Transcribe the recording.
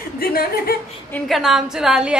जिन्होंने इनका नाम चुरा लिया।